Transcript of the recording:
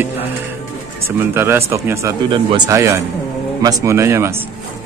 Sementara stoknya satu dan buat saya nih. Mas mau nanya, Mas.